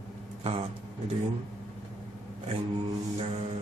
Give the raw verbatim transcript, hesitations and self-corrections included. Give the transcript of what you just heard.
Ah, uh, and uh,